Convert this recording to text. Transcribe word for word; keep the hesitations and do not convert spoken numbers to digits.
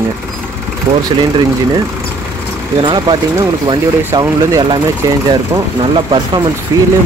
Four cylinder engine. இதனால் பார்த்தீங்கன்னா உங்களுக்கு வண்டியோடைய சவுண்ட்லேருந்து எல்லாமே சேஞ்சாக இருக்கும். நல்ல பர்ஃபார்மன்ஸ் ஃபீலும்.